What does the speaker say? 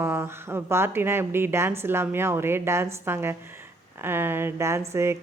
பார்ட்டினா எப்படி டான்ஸ் இல்லாமையா? ஒரே டான்ஸ் தாங்க. டான்ஸு.